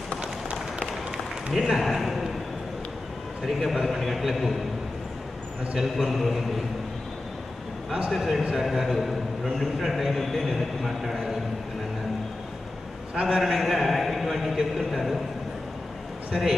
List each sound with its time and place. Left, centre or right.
0.2 s a sound: right
1.5 s a man's voice: centre
3.4 s a man's voice: centre
5.8 s a man's voice: centre
8.1 s a man's voice: centre
13.1 s a man's voice: right
13.4 s a man's voice: centre